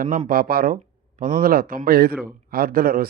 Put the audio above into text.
Chennam Paparao, 1995లో ఆర్దెల Rosaiah.